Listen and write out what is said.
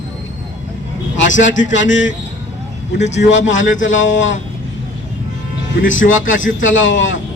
अशा ठिकाणी कुणी जीवा महालेचा लावावा, कुणी शिवाकाशीचा लावावा.